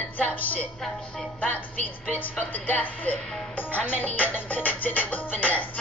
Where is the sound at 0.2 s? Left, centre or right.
Left.